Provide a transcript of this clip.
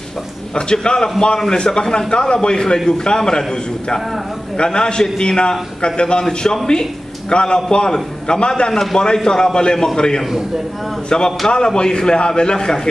ܐܚܟܝ ܩܠܟ ܡܪܡ ܠܗ، ܣܒܒ ܐܚܢܢ ܩܠܐ ܒܥܝܚ ܠܗ ܓܘ ܟܡܪܐ ܕܘܙܘܬܐ. ܩܐ ܐܢܫ̈ܐ ܕܝܢܐ ܩܕ ܥܕܢܐ ܕܫܡܥܝ، ܩܠܐ ܦܠܛ. ܩܐ ܡܕܝ ܐܢܐ ܕܒܪܝܬܐ ܪܒܐ ܠܐ ܡܩܪܝܢ ܠܗܘܢ. ܣܒܒ ܩܠܐ ܒܥܝܚ ܠܗ ܗܘܐ ܠܐܟܐ.